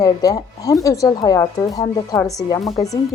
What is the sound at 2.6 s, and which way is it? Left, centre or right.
Speech, centre.